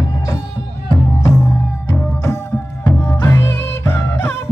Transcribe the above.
(no speech)